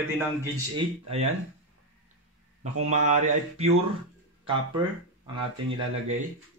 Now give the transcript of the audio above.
Ng gauge 8, ayan. Na kung maaari ay pure copper ang ating ilalagay.